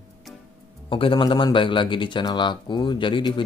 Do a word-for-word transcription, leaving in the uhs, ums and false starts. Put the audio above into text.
Oke teman-teman, balik lagi di channel aku. Jadi di video